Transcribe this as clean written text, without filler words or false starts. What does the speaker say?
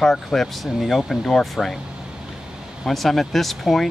Car clips in the open door frame. Once I'm at this point,